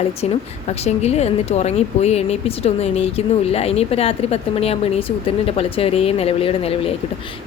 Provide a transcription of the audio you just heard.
കളിച്ചിനും. പക്ഷേങ്കിൽ എന്നിട്ട് ഉറങ്ങിപ്പോയി. എണീപ്പിച്ചിട്ടൊന്നും എണീക്കുന്നുമില്ല. ഇനിയിപ്പോൾ രാത്രി 10 മണിയാകുമ്പോൾ എണീച്ച് കുത്തുന്നിന്റെ പൊലച്ച ഒരേ നിലവിളിയോടെ നിലവിളിയായിക്കോട്ടെ.